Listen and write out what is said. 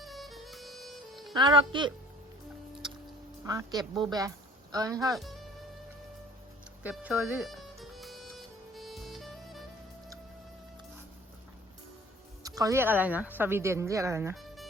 มาร็อกกี้ มาเก็บบลูแบร์เออไม่ใช่ เก็บเชอร์รี่ เขาเรียกอะไรนะสวีเดนเรียกอะไรนะ